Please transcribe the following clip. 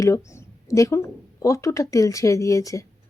দেখুন কতটা তেল ছেড়ে দিয়েছে।